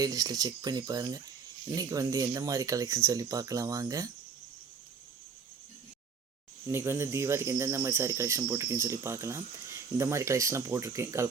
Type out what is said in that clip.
ப்ளேலிஸ்ட்டில் check பண்ணி பாருங்கள். இன்றைக்கி வந்து எந்த மாதிரி கலெக்ஷன் சொல்லி பார்க்கலாம் வாங்க. இன்றைக்கி வந்து தீபாவளிக்கு எந்தெந்த மாதிரி சாரி கலெக்ஷன் போட்டிருக்கேன்னு சொல்லி பார்க்கலாம். இந்த மாதிரி கலெக்ஷன்லாம் போட்டிருக்கேன்.